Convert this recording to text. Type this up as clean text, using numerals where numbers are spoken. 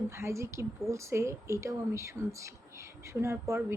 ভাই যে কি বলছে এটাও আমি শুনছি। শোনার পর।